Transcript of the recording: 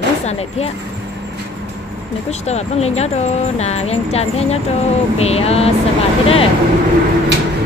Nó sàn lại thế. Nếu có tao bảo băng lên nhớ đồ là yang chăn thế nhớ đồ bị sờ bà thế đấy.